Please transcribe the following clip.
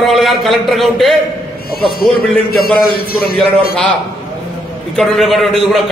గారు కలెక్టర్ గా ఉంటే ఒక school building temporary తీసుకున్నాం. ఇవాళ వరకు ఇక్కడ ఉండేటువంటిది కూడా.